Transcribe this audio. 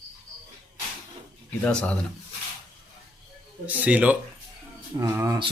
ഇതാ സാധനം, സിലോ.